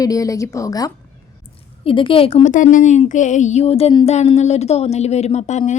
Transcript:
വീഡിയോയിലേക്ക് പോകാം. ഇത് കേൾക്കുമ്പോൾ തന്നെ നിങ്ങൾക്ക് അയ്യോ ഇതെന്താണെന്നുള്ളൊരു തോന്നൽ വരും. അപ്പം അങ്ങനെ.